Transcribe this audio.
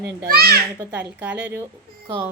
ഉണ്ട്. അതിന് ഞാനിപ്പോൾ തൽക്കാലം ഒരു.